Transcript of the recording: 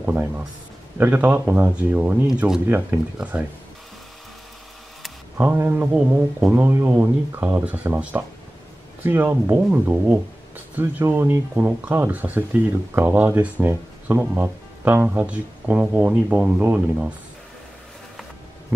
行います。やり方は同じように定規でやってみてください。半円の方もこのようにカールさせました。次はボンドを筒状にこのカールさせている側ですね。その末端端っこの方にボンドを塗ります。